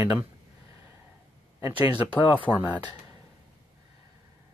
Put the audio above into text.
Them and change the playoff format.